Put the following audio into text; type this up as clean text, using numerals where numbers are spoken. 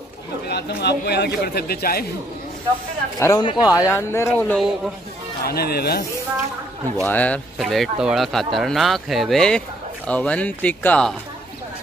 मैं पिलाता हूँ आपको यहाँ की प्रसिद्ध चाय। अरे उनको आ जाने दे रहे वो लोगों को। आने दे रहा है। वाह यार, स्लेट तो बड़ा खतरनाक है बे। अवंतिका।